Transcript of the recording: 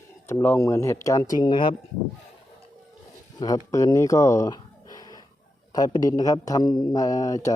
จำลองเหมือนเหตุการณ์จริงนะครับ ปืนนี้ก็ ไทยประดิษฐ์นะครับทำมาจาก